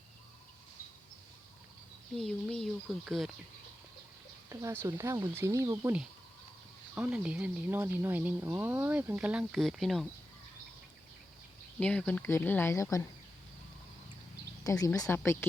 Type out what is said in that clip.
มีอยู่ มีอยู่ เพิ่งเกิด แต่ว่าสนทางบุญสิมีบ่บุนี่ เอานั่นดิ นั่นดิ หน่อน้อยๆ หนึ่ง โอ้ย เพิ่นกำลังเกิดพี่น้อง เดี๋ยวให้เพิ่นเกิดหลายๆ ซะก่อน จั่งสิมาสับไปแก